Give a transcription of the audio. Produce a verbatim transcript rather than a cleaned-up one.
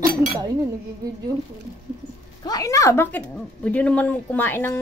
Kain na, nag-video ko. Kain na. Bakit? Pwede naman kumain ng